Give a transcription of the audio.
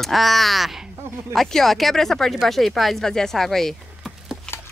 Ah! Aqui, ó. Quebra essa parte de baixo aí pra esvaziar essa água aí.